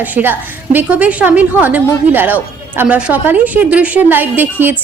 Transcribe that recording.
বিক্ষোভে সামিল হন মহিলারাও। আমরা সকালেই সেই দৃশ্যের লাইভ দেখিয়েছি।